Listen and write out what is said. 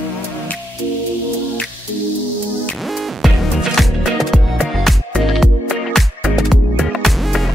(no speech)